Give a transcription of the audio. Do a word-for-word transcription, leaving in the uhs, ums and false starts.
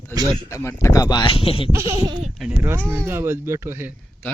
જો તમારા ટકા ભાઈ અને રોશની જો આ બાજુ બેઠો છે. તો.